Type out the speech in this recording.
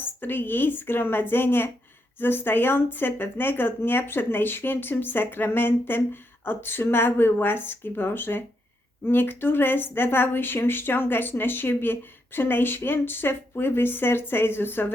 Siostry jej zgromadzenia, zostające pewnego dnia przed Najświętszym Sakramentem, otrzymały łaski Boże. Niektóre zdawały się ściągać na siebie przenajświętsze wpływy serca Jezusowego.